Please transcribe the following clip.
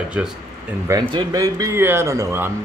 I just invented, maybe? I don't know. I'm